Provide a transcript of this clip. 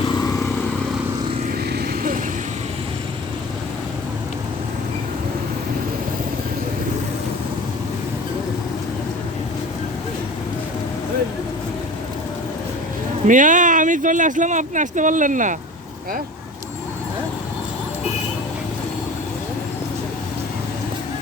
মিয়া, আমি চলে আসলাম, আপনি আসতে পারলেন না। হ্যাঁ।